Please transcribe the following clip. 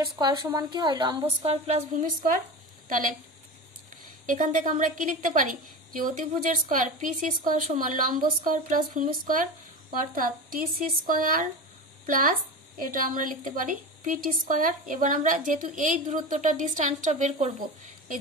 Square সমান কি হয়? লম্ব স্কোয়ার প্লাস ভূমি স্কোয়ার। তাহলে এখান থেকে আমরা কি লিখতে পারি যে অতিভুজের স্কোয়ার পিসি স্কোয়ার সমান লম্ব স্কোয়ার প্লাস ভূমি স্কোয়ার, অর্থাৎ TC square plus এটা আমরা লিখতে পারি পিটি স্কোয়ার। এবার আমরা যেহেতু এই দূরত্বটা, ডিস্ট্যান্সটা বের করব, এই।